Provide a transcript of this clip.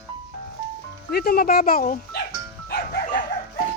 Dito mababa oh.